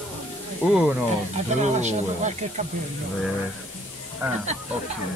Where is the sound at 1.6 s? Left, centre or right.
Right.